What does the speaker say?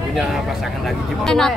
Punya pasangan lagi gimana?